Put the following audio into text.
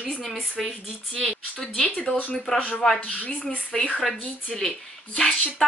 Жизнями своих детей, что дети должны проживать жизни своих родителей. Я считаю,